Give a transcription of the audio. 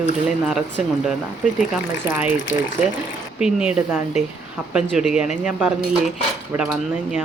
ഉരുളി നിറച്ചും കൊണ്ടുവന്നു. അപ്പോഴത്തേക്ക് അമ്മ ചായ ഇട്ട് വെച്ച് പിന്നീട് താണ്ടേ അപ്പം ചുടുകയാണ്. ഞാൻ പറഞ്ഞില്ലേ ഇവിടെ വന്ന് ഞാൻ.